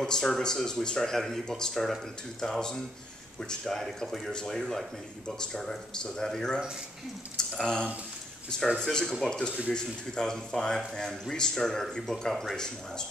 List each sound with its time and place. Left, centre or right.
0.0 s speech: centre
7.6 s speech: centre